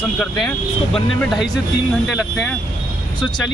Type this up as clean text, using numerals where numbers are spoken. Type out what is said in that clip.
पसंद करते हैं। इसको बनने में 2.5 से 3 घंटे लगते हैं। सो चलिए।